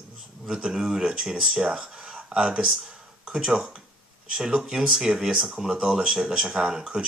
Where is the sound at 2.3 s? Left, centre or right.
Right.